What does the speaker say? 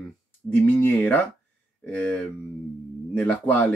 di miniera, nella quale